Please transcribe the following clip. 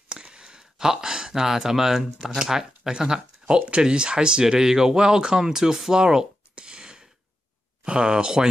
好，那咱们打开牌来看看。哦，这里还写着一个 Welcome to Floral，欢。